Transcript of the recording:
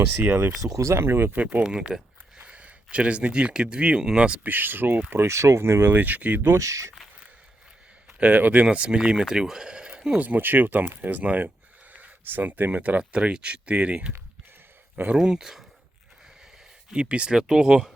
Сіяли в суху землю, як ви помните. Через недільки дві у нас пройшов невеличкий дощ 11 мм. Ну, змочив там, я знаю, сантиметра 3-4 ґрунт. І після того.